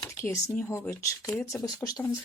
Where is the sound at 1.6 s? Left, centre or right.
Left.